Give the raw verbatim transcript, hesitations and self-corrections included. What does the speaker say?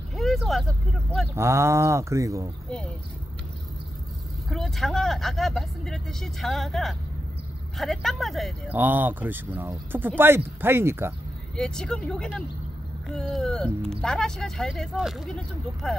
계속 와서 피를 뽑아줘. 아, 그리고. 예. 그리고 장화, 아까 말씀드렸듯이 장화가 발에 딱 맞아야 돼요. 아, 그러시구나. 푹푹 파이, 파이니까. 예, 지금 여기는 그 음. 나라시가 잘 돼서 여기는 좀 높아요.